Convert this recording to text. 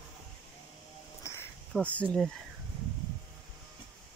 Fasulye.